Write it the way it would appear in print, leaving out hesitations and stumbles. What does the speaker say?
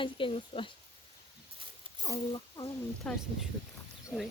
Elması var. Allah, anam tersine düşürdüm. Şurayı.